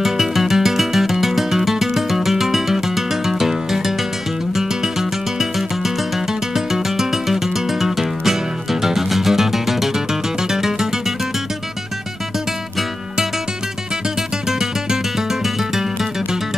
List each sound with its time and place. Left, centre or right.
0.0 s music: centre
6.5 s music: centre
14.6 s music: centre